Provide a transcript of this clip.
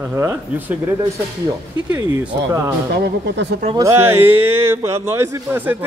E o segredo é isso aqui, ó. O que que é isso, cara? Ó, Vou contar, mas vou contar só pra você. Aê, pra nós e pra você.